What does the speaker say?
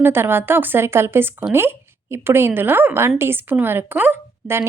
తర్వాత ఒకసారి కలిపేసుకొని ఇప్పుడు ఇందులో 1 టీ స్పూన్ వరకు ధనియాల.